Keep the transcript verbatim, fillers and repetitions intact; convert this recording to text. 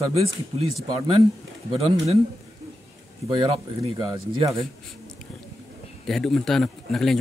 Service ki police department ki badan menen ki bayarap ini ka jingjia ke. Te haduk menta nak.